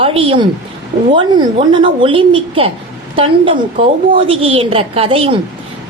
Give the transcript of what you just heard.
ஆழியும் ஒன்னுனா ஒளிமிக்க தண்டம் கௌமோதகி என்ற கதையும்.